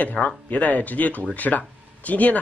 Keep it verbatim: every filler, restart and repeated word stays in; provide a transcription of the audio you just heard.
条，别再直接煮着吃了。今天呢。